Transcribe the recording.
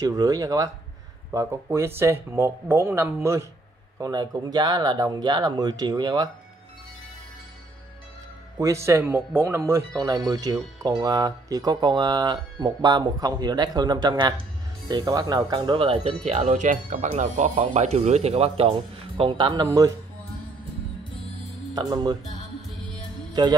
Triệu rưỡi nha các bác. Và có QSC 1450, con này cũng giá là đồng giá là 10 triệu nha các bác. QSC 1450 con này 10 triệu, còn chỉ có con 1310 thì nó đắt hơn 500 ngàn. Thì các bác nào cân đối vào tài chính thì alo cho em. Các bác nào có khoảng 7,5 triệu thì các bác chọn con 850. 850. Chơi.